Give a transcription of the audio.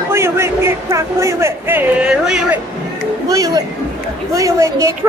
Who you with? Get crunk. Who you with? Hey, who you with? Who you with? Who you with? Get crunk.